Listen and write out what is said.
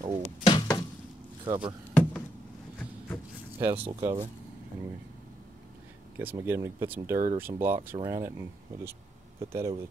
Old cover, pedestal cover, and we guess I'm gonna get him to put some dirt or some blocks around it, and we'll just put that over the